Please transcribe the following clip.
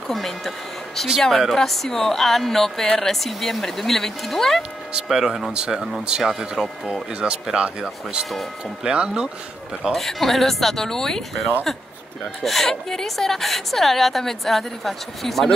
Commento. Ci vediamo al prossimo anno per Silviembre 2022. Spero che non siate troppo esasperati da questo compleanno, però... Come lo è stato lui. Però... Ieri sera sono arrivata a mezzanotte e rifaccio finito.